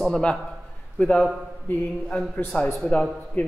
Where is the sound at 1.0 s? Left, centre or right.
Left.